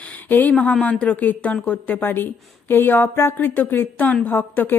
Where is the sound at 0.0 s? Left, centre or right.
Left.